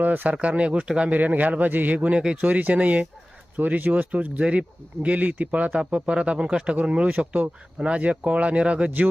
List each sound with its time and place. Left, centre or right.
0.0 s speech: right